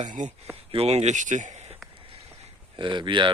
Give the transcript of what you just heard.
Yolun geçtiği bir yer.